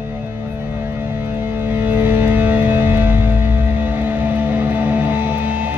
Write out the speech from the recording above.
(no speech)